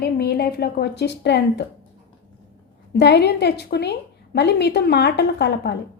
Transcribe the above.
మీ లైఫ్లోకి వచ్చి స్ట్రెంగ్త్, ధైర్యం తెచ్చుకుని మళ్ళీ మీతో మాటలు కలపాలి.